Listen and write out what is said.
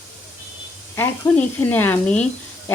এখন এখানে আমি